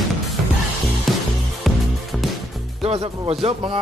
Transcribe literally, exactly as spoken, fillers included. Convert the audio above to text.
So what's up, what's up mga